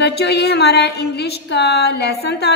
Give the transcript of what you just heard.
बच्चों, ये हमारा इंग्लिश का लेसन था।